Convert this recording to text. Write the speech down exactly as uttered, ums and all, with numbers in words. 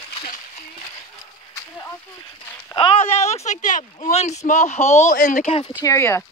Oh, that looks like that one small hole in the cafeteria.